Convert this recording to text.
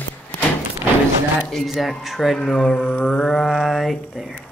It was that exact treadmill right there.